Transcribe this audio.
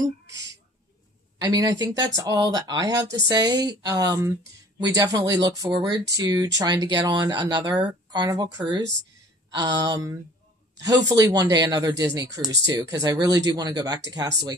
I mean, I think that's all that I have to say. We definitely look forward to trying to get on another Carnival cruise. Hopefully one day another Disney cruise too, because I really do want to go back to Castaway.